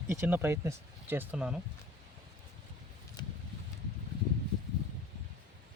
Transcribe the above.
ఈ చిన్న ప్రయత్నం చేస్తున్నాను.